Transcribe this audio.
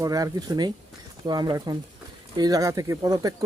পরে আর কিছু নেই। তো আমরা এখন এই জায়গা থেকে পদত্যাগ।